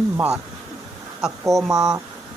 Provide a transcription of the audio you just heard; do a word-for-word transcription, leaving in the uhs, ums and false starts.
Mark, a comma.